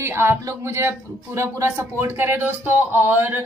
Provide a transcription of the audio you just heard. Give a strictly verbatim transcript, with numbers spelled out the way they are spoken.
आप लोग मुझे पूरा पूरा सपोर्ट करें दोस्तों और।